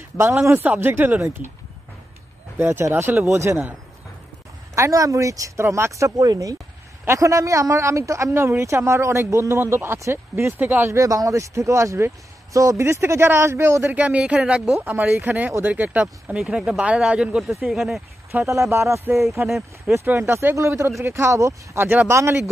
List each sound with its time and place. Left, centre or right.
0.2 s speech: right
2.6 s speech: right
4.7 s speech: right
7.1 s speech: right
10.6 s speech: right
10.9 s speech: right
13.9 s speech: centre
14.8 s speech: right
16.3 s speech: centre
17.4 s speech: centre
18.5 s speech: right
21.7 s speech: right